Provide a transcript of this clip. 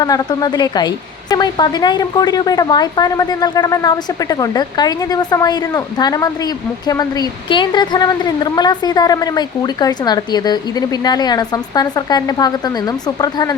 നടത്തുന്നതിലേക്കായി 10,000 കോടി രൂപയുടെ വായ്പാനുമതി നൽകണമെന്നാവശ്യപ്പെട്ടുകൊണ്ട് കഴിഞ്ഞ ദിവസമായിരുന്നു ധനമന്ത്രിയും മുഖ്യമന്ത്രിയും കേന്ദ്ര ധനമന്ത്രി നിർമ്മല സീതാരാമനുമായി കൂടിക്കാഴ്ച നടത്തിയത്. ഇതിനു പിന്നാലെയാണ് സംസ്ഥാന സർക്കാരിന്റെ ഭാഗത്തു നിന്നും സുപ്രധാന